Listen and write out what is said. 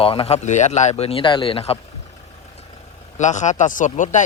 2นะครับ หรือ add ไลน์เบอร์นี้ได้เลยนะครับ ราคาตัดสดลดได้